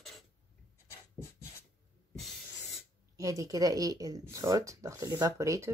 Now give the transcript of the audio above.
ادي كده إيه ال chart ضغط ال evaporator.